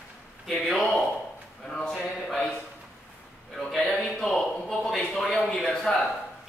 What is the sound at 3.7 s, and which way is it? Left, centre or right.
A man's voice, centre.